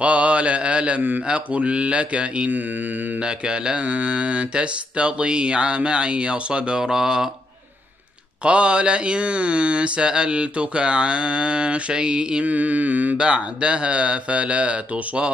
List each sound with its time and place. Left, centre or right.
0.0 s mantra: right
1.3 s speech: right
8.5 s speech: right
12.4 s mantra: right
13.2 s speech: right